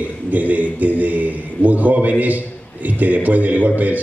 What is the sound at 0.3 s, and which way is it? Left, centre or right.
A man's voice, right.